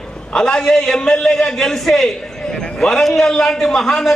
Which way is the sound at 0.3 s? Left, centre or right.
Centre.